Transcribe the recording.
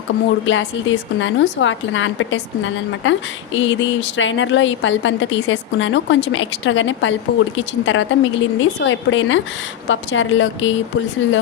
ఒక 3 గ్లాసులు తీసుకున్నాను. సో అట్లా నానపెట్టేసుకున్నాను అనమాట. ఇది స్ట్రైనర్లో ఈ పల్ప్ అంతా తీసేసుకున్నాను. కొంచెం ఎక్స్ట్రాగానే పల్పు ఉడికించిన తర్వాత మిగిలింది. సో ఎప్పుడైనా పప్పుచారులోకి, పులుసుల్లో.